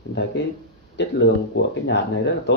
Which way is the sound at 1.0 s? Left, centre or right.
Left.